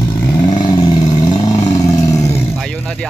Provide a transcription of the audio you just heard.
Tayo na di.